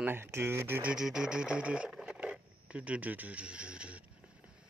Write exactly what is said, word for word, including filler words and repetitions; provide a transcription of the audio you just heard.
Nah, du du du du du du du du. Du du du du du du.